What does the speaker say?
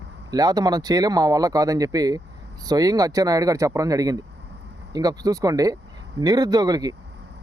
లేకపోతే మనం చేయలేం, మా వల్ల కాదని చెప్పి స్వయంగా అచ్చెన్నాయుడు గారు చెప్పడం జరిగింది. ఇంకా చూసుకోండి, నిరుద్యోగులకి.